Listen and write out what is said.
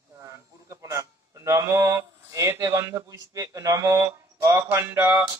গুরুকে প্রণাম। নম এতে গন্ধ পুষ্পে নম অখণ্ড।